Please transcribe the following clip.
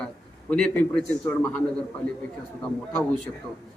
पुणे पिंपरी चिंचवड महानगरपालिकेपेक्षा सुद्धा मोठा होऊ शकतो.